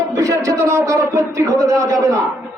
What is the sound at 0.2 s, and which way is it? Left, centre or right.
A man's voice, right.